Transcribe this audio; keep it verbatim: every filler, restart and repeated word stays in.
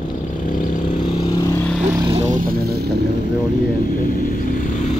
Y luego también hay camiones de Oriente.